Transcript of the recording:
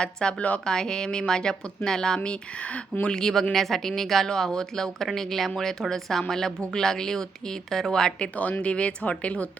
आजचा ब्लॉग आहे. मी माझ्या पुतण्याला आम्ही मुलगी बघण्यासाठी निघालो आहोत. लवकर निघाल्यामुळे थोडंसं आम्हाला भूक लागली होती, तर वाटेत on the vetch hotel होतं.